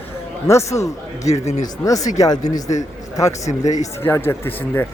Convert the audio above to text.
Nasıl girdiniz, nasıl geldiniz de Taksim'de, İstiklal Caddesi'nde?